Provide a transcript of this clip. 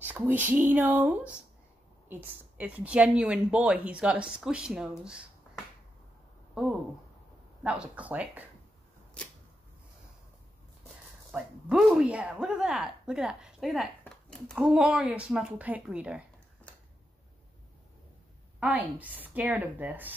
Squishy nose? It's a genuine boy. He's got a squish nose. Oh, that was a click. But booyah! Look at that! Look at that! Look at that glorious metal tape reader. I'm scared of this.